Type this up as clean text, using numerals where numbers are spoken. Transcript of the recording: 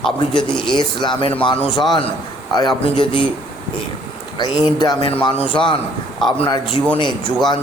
আপনি যদি এস নামের মানুষ হন আর আপনি যদি এন নামের মানুষ হন, আপনার জীবনে।